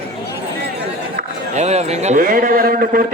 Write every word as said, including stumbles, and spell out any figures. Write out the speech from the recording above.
ఏడవ రౌండ్ పూర్తి.